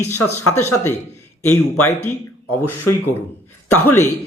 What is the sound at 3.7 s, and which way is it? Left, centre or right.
Speech, centre.